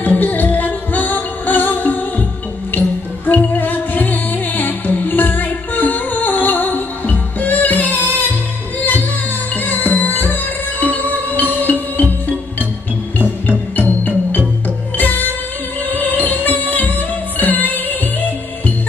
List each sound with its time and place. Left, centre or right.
0.0 s music: left
3.3 s music: left
9.7 s music: left